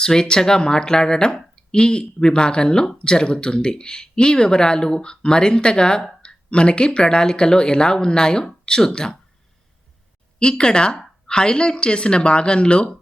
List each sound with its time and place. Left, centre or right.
0.0 s speech: centre
10.4 s speech: left